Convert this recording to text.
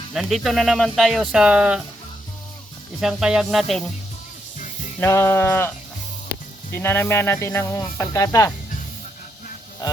Nandito na naman tayo sa isang payag natin na tinanamihan natin ng palkata.